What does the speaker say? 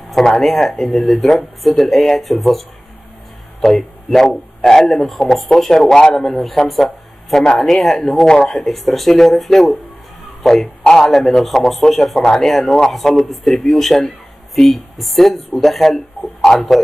فمعناها ان ال drug فضل قاعد في ال vascular. طيب لو أقل من 15 وأعلى من الخمسة، فمعناها ان هو راح ال extracellular fluid. طيب أعلى من ال 15، فمعناها ان هو حصل له distribution في ال cells ودخل عن طريق.